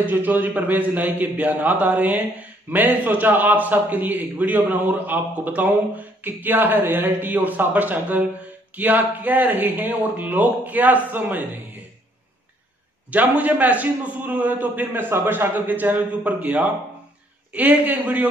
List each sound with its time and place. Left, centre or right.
0.0 s a man's voice: right
13.1 s a man's voice: right